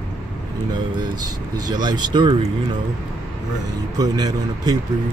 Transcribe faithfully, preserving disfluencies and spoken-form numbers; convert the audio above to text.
You know, it's, it's your life story, you know. You putting that on the paper. You